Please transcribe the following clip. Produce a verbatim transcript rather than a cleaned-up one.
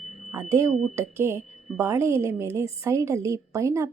ಅದೇ ಊಟಕ್ಕೆ ಬಾಳೆ ಎಲೆ ಮೇಲೆ ಸೈಡಲ್ಲಿ ಪೈನಾಪಲ್.